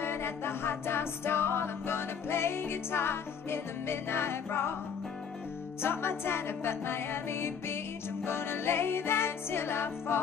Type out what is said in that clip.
At the hot dog stall. I'm gonna play guitar in the midnight brawl. Top my tan up at Miami Beach. I'm gonna lay there till I fall.